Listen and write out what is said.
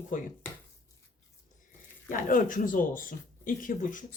Koyun. Yani ölçünüz o olsun. 2,5.